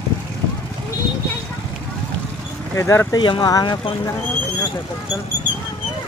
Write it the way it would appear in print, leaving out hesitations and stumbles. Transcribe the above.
इधर तो हम आगे पहुंच जाएंगे, यहाँ से चल।